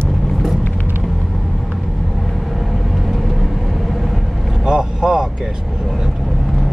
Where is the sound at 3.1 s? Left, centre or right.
Centre.